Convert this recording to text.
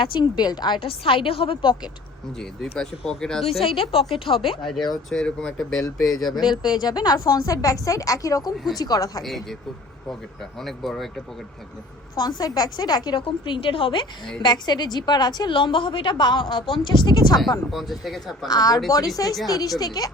Matching belt, আর এটা সাইডে হবে পকেট। জি, দুই পাশে পকেট আছে। দুই সাইডে পকেট হবে। সাইডে হচ্ছে এরকম একটা বেল পেয়ে যাবেন। বেল পেয়ে যাবেন। আর front side back side একই রকম কুচি করা থাকবে। এই যে পকেটটা অনেক বড় একটা পকেট থাকবে। Front side back side একই রকম প্রিন্টেড হবে। এই যে। ব্যাক সাইডে জিপার আছে। লম্বা হবে এটা 50 থেকে 56। 50 থেকে 56। আর বডি সাইজ 30 থেকে।